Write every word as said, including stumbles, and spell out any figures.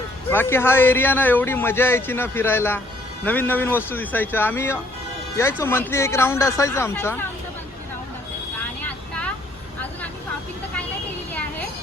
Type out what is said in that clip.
बाकी हा एरिया ना, एवढी मजा यायची ना फिरायला, नवीन नवीन वस्तू दिसायच्या. आम्ही यायचो, मंथली एक राऊंड असायचा आमचा. आमचं मंथली राऊंड असायचा. आणि आता अजून आम्ही शॉपिंग तर काय नाही केलेली आहे.